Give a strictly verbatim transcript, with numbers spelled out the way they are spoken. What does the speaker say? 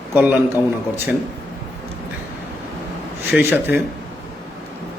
কল্যাণ কামনা করছেন। সেই সাথে।